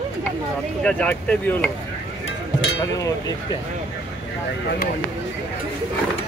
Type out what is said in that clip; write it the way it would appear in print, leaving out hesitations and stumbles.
रात को क्या जागते भी हो लोग, खाली वो देखते हैं।